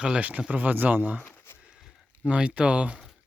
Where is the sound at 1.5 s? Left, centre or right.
Left.